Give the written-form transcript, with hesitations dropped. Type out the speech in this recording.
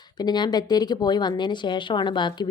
പിന്നെ ഞാൻ ബത്തേരിക്ക് പോയി വന്നതിന് ശേഷമാണ് ബാക്കി.